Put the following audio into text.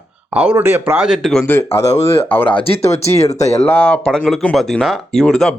அவருடைய ப்ராஜெக்ட்டுக்கு வந்து, அதாவது அவர் அஜித்தை வச்சு எடுத்த எல்லா படங்களுக்கும் பார்த்தீங்கன்னா இவர் தான்.